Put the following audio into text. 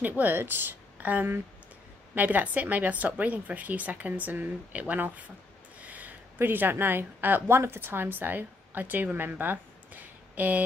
It would. Maybe that's it. Maybe I stopped breathing for a few seconds and it went off. Really don't know. One of the times, though, I do remember.